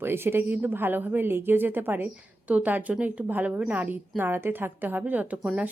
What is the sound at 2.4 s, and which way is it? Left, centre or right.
Speech, right.